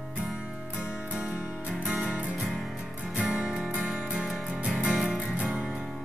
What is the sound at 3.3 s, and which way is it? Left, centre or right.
Music, right.